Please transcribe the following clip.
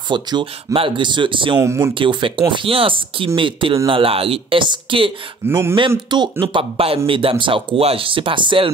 Fòt yo, malgre se yon moun ke yo fè konfyans ki mete l nan lari, èske nou menm tou nou pap bay medam sa yo kouraj? Se pa sèl.